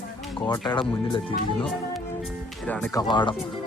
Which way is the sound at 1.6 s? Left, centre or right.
Centre.